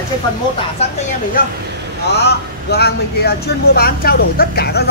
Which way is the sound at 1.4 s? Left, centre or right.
Left.